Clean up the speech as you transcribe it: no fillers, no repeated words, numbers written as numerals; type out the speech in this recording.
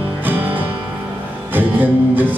Making this.